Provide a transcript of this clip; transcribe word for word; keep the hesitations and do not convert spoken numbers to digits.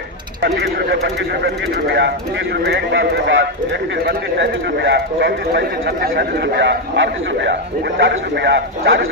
तीस रुपये, पच्चीस रुपये, तीस रुपया, तीस रुपये एक बार, दो बार, इकतीस, बत्तीस, तैंतीस रुपया, चौंतीस, पैंतीस, छत्तीस, सैंतीस रुपया, अड़तीस रुपया, उनचालीस रुपया, चालीस।